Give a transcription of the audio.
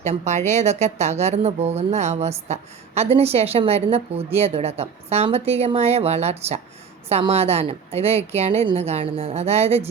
പഴയതൊക്കെ തകർന്നു പോകുന്ന അവസ്ഥ, അതിനുശേഷം വരുന്ന പുതിയ തുടക്കം, സാമ്പത്തികമായ വളർച്ച, സമാധാനം, ഇവയൊക്കെയാണ് ഇന്ന് കാണുന്നത്. അതായത്.